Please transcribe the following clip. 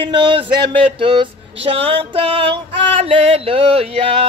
Nous aime tous, chantons Alléluia.